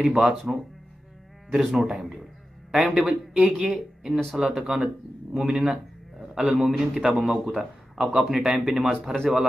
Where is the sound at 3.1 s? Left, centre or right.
Right.